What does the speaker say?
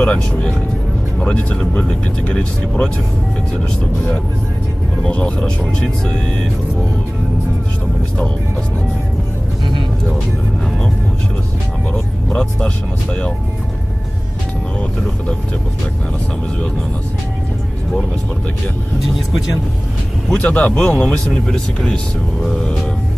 Раньше уехать. Но родители были категорически против, хотели, чтобы я продолжал хорошо учиться и футбол, чтобы не стал основным делом для меня. Но получилось наоборот. Брат старший настоял. Ну вот Илюха, да, Кутепов, так, наверное, самый звездный у нас в сборной, в «Спартаке». Денис Кутин. Кутя, да, был, но мы с ним не пересеклись в